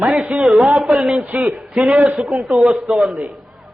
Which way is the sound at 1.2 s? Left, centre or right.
Right.